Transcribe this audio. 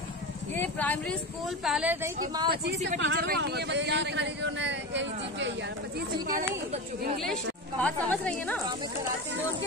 ये primary school पहले नहीं कि माँ कुर्सी पे टीचर बैठी है, बतिया रही है। जो है यही जीके यार 25 जीके नहीं, इंग्लिश बात समझ रही है ना, तो उनके।